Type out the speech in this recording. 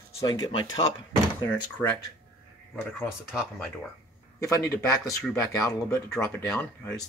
so I can get my top clearance correct right across the top of my door. If I need to back the screw back out a little bit to drop it down, I just